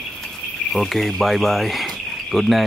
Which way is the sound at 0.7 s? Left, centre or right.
Centre.